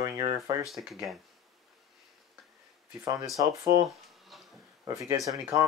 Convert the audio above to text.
Your Firestick again. If you found this helpful, or if you guys have any comments,